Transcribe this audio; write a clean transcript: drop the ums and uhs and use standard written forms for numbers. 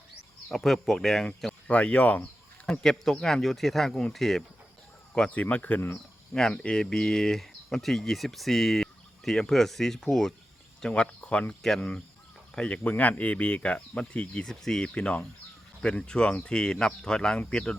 อำเภอปลวกแดงจังหวัดระยองเก็บตกงานอยู่ที่ทางกรุงเทพ ก่อนสิมาขึ้นงาน AB วันที่ 24 ที่อำเภอศรีชมพูจังหวัดขอนแก่นใครอยากเบิ่งงาน AB กะวันที่ 24 พี่น้อง เป็นช่วงที่นับถอยหลังปิดฤ